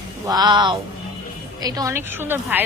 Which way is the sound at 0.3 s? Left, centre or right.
Centre.